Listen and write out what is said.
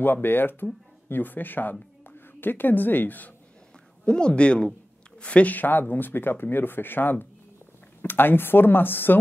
O aberto e o fechado. O que quer dizer isso? O modelo fechado, vamos explicar primeiro o fechado, a informação